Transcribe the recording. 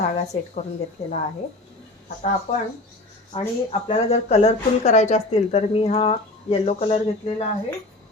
धागा सेट करून घेतलेला आहे. आता आपण आणि आपल्याला जर कलरफुल करायचे असतील तर मी हा येलो कलर घेतलेला आहे.